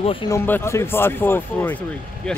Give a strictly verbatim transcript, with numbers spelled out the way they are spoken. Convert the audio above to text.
What's your number? Uh, two five four three. Yes.